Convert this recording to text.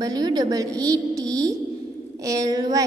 WEETLY.